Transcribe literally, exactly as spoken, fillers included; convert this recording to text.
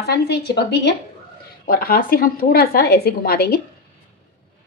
आसानी से ये चिपक भी गया और हाथ से हम थोड़ा सा ऐसे घुमा देंगे।